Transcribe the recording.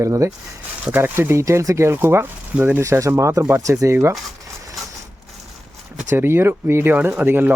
വരുന്നത്. അപ്പോൾ correct details കേൾക്കുക, എന്നതിന് ശേഷം മാത്രം പർച്ചേസ് ചെയ്യുക. ചെറിയൊരു വീഡിയോ ആണ്, അധികം.